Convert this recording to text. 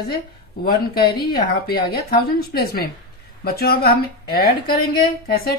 से 1 कैरी यहाँ पे आ गया थाउजेंड प्लेस में। बच्चों अब हम ऐड करेंगे, कैसे?